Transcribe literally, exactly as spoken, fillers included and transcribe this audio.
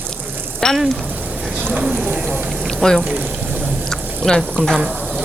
짠! 어요. 네, 감사합니다.